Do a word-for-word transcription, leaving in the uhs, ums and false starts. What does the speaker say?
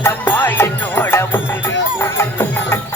அம்மா என்னோட உசுரு.